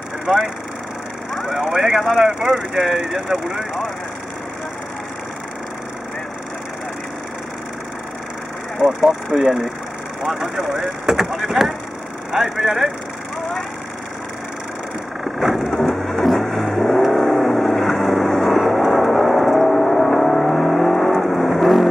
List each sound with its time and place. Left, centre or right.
0.3 s speech: centre
1.8 s speech: centre
2.7 s speech: centre
9.0 s speech: centre
15.3 s vehicle: centre
21.4 s vehicle: centre